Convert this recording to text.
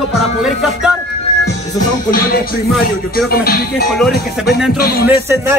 Para poder captar. Esos son colores primarios. Yo quiero que me expliques colores que se ven dentro de un escenario.